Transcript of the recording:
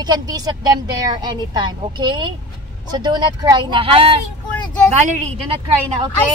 You can visit them there anytime, okay? So do not cry na, ha? I think we're just Valerie, do not cry na, okay?